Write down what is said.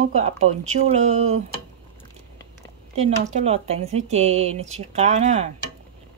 Có ập bổn chú lơ tên nó cho lò tỉnh sẽ chè nó chỉ cá nè.